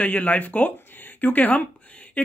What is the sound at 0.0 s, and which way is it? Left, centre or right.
Speech, left.